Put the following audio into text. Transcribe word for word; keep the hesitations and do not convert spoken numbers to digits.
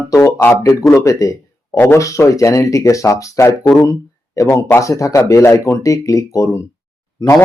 তো আপডেটগুলো পেতে অবশ্যই চ্যানেলটিকে সাবস্ক্রাইব করুন এবং পাশে থাকা বেল আইকনটি ক্লিক করুন। নম।